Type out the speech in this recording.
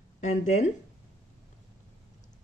And then